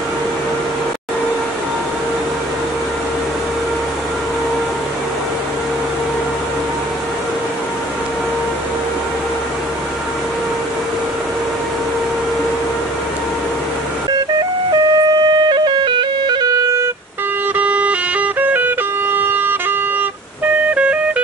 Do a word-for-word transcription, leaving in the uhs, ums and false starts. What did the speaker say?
(no speech)